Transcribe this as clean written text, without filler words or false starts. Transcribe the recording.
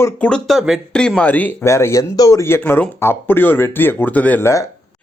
கொடுத்த வெற்றி மாதிரி வேற எந்த ஒரு இயக்குனரும் அப்படி ஒரு வெற்றியை கொடுத்ததே இல்லை.